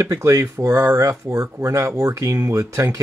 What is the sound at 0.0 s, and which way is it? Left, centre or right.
Speech, right.